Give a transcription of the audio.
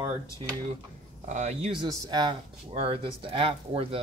Hard to use this app or the app or the